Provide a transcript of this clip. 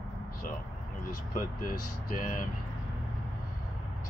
So we'll just put this stem.